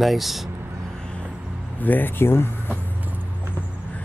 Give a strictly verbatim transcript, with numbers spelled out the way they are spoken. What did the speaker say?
Nice vacuum.